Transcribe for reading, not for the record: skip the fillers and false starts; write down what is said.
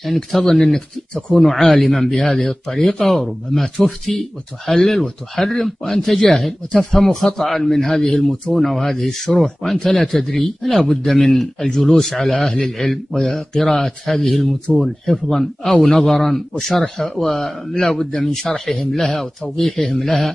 لأنك تظن أنك تكون عالما بهذه الطريقة، وربما تفتي وتحلل وتحرم وأنت جاهل، وتفهم خطأ من هذه المتون أو هذه الشروح وأنت لا تدري. فلا بد من الجلوس على أهل العلم وقراءة هذه المتون حفظا أو نظرا وشرح، ولا بد من شرحهم لها وتوضيحهم لها.